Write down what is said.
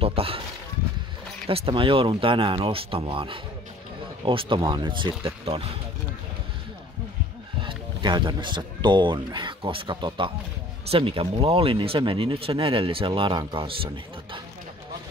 Tästä mä joudun tänään ostamaan nyt sitten ton käytännössä ton, koska se mikä mulla oli, niin se meni nyt sen edellisen ladan kanssa, niin.